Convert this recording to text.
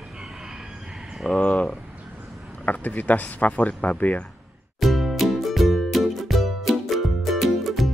Aktivitas favorit Babe ya.